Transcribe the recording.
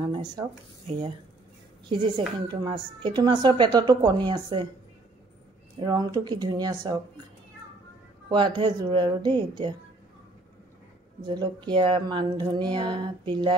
নাই চাওক, এয়া সিজিছে কিন্তু মাছ। এইটো মাছৰ পেটতো কণী আছে। ৰংটো কি ধুনীয়া চাওক, সোৱাদহে জোৰ আৰু দেই। এতিয়া জলকীয়া, মান ধনিয়া, বিলাহী।